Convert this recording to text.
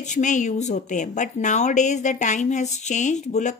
में यूज होते हैं। But nowadays the time has changed. Bullock.